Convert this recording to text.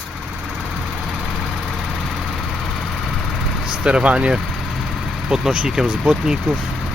Sterowanie podnośnikiem z błotników.